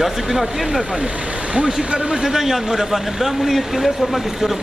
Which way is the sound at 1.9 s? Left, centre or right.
Right.